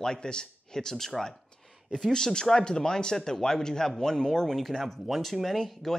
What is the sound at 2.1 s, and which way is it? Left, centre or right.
Speech, left.